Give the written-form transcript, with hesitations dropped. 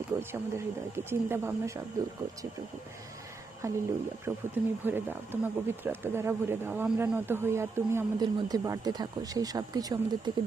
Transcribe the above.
করছে আমাদের হৃদয়কে, চিন্তা ভাবনা সব দূর করছে প্রভু। হালেলুয়া। প্রভু তুমি ভরে দাও, তোমার পবিত্র আত্মা দ্বারা ভরে দাও। আমরা নত হই আর তুমি আমাদের মধ্যে বাড়তে থাকো। সেই সব কিছু আমাদের থেকে।